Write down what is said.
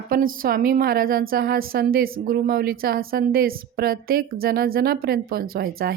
आपण स्वामी महाराजांचा हा संदेश, गुरुमाऊलीचा हा संदेश प्रत्येक जनाजनापर्यंत पोहोचवायचा आहे.